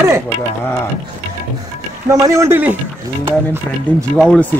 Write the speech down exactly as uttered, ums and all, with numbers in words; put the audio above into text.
ನಾ ಮನೆ ಹೊಂಟೀನಿ. ನೀನ ನಿನ್ ಫ್ರೆಂಡಿನ ಜೀವ ಉಳಿಸಿ.